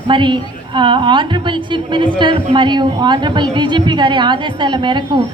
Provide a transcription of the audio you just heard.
మరి honourable chief minister మరియు honourable DGP గారి ఆదేశాల మేరకు.